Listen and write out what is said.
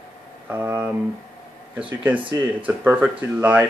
As you can see, it's a perfectly live